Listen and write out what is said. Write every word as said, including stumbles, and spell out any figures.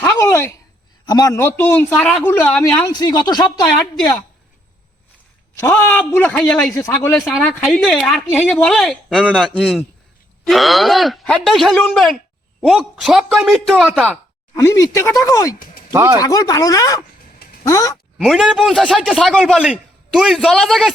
ছাগলে আমার নতুন চারাগুলো আমি আনছি গত সপ্তাহে আট দিয়া, সবগুলো খাইয়ে লাইছে। ছাগলের চারা খাইলে আর কি খাইয়ে বলে? এ বেটা ই। হেডাই খালি উনবেন, ও সব কয় মিথ্যে কথা। আমি মিথ্যে কথা কই? তুমি হয়। ছাগল পালো না? হ্যাঁ। মুইনারে পঞ্চাশ ষাটটা ছাগল পালি, তুই জলা জায়গায়।